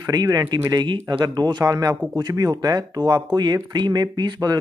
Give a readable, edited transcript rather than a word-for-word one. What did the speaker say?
Free warranty मिलेगी। अगर 2 साल में आपको कुछ भी होता है तो आपको ये फ्री में पीस बदल।